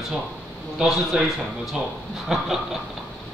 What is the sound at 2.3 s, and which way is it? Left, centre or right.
Speech, centre.